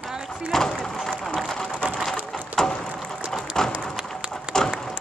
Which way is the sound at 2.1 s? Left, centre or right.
Centre.